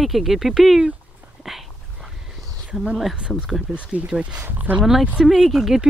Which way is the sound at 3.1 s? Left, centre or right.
Right.